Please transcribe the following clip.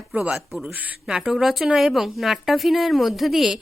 প্রবাদ পুরুষ। নাটক রচনা এবং নাট্যাভিনয়ের মধ্য দিয়ে।